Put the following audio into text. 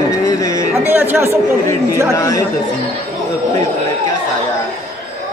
啊，马仔车速度比牛车紧。就是八分来行赛啊。